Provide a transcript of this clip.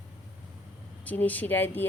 চিনি শিরায় দিয়ে।